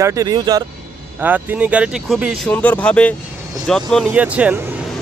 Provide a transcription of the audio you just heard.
গাড়িটির ইউজার তিনি গাড়িটি খুবই সুন্দরভাবে যত্ন নিয়েছেন।